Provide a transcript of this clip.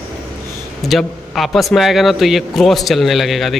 जब आपस में आएगा ना तो ये क्रॉस चलने लगेगा।